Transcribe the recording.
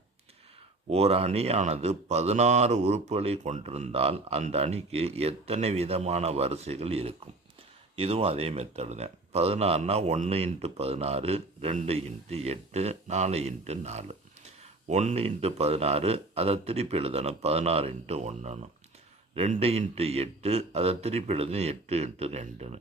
ஓர் அணியானது 16 உறுப்புகளை கொண்டிருந்தால் அந்த அணிக்கு எத்தனை விதமான வரிசைகள் இருக்கும்? இதுவும் அதே மெத்தடு தான். 16னா 1 into 16, 2 into 8, 4 into 4. 1 into 16, அதை திருப்பி எழுதணும் 16 இன்ட்டு 1ன்னு. 2 இன்ட்டு 8, அதை திருப்பி எழுதணும் 8 இன்ட்டு 2ன்னு.